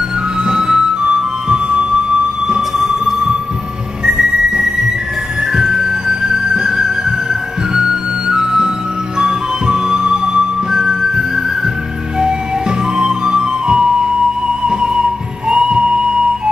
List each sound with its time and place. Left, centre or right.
0.4 s music: centre
4.0 s whistle: centre
5.5 s music: centre